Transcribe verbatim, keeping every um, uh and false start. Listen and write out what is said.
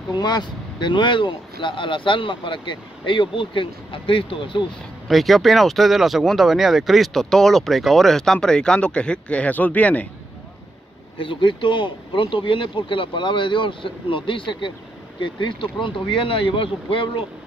Con más denuedo la, a las almas para que ellos busquen a Cristo Jesús. ¿Y qué opina usted de la segunda venida de Cristo? Todos los predicadores están predicando que, que Jesús viene. Jesucristo pronto viene porque la palabra de Dios nos dice que, que Cristo pronto viene a llevar a su pueblo.